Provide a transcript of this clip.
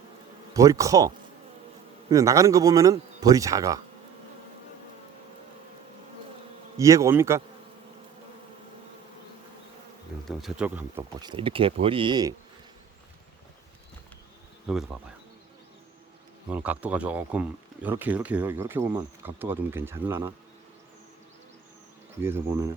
벌이 커. 근데 나가는 거 보면은 벌이 작아. 이해가 옵니까? 또 저쪽을 한번 또 봅시다. 이렇게 벌이 여기도 봐봐요. 이거는 각도가 조금 이렇게 보면 각도가 좀 괜찮을라나? 위에서 보면은.